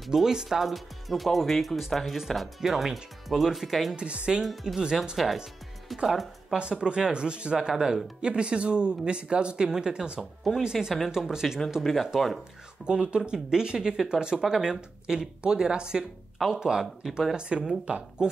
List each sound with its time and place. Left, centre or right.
0.0 s speech: centre
3.9 s speech: right
4.4 s speech: centre
6.5 s speech: centre
11.8 s speech: centre
12.8 s speech: centre